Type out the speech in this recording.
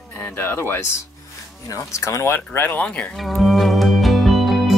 And otherwise, you know, it's coming right along here.